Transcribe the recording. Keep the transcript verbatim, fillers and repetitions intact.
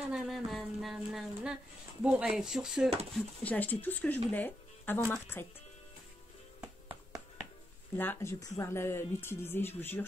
Bon, allez, sur ce, j'ai acheté tout ce que je voulais avant ma retraite. Là, je vais pouvoir l'utiliser, je vous jure.